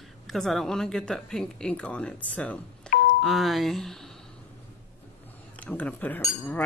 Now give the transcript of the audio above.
because I don't want to get that pink ink on it. So I'm going to put her right.